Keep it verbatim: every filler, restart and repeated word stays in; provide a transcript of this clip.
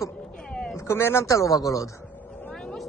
Akkor miért nem te lovagolod? Most.